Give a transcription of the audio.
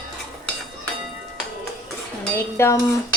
અને એકદમ.